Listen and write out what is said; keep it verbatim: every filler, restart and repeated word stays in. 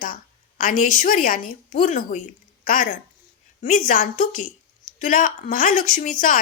आणि ऐश्वर्याने पूर्ण होईल, कारण मी जाणतो की तुला महालक्ष्मीचा.